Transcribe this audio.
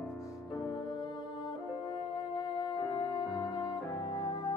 (no speech)